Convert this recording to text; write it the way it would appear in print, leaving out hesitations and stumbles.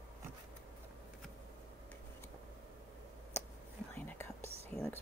Nine of Cups. He looks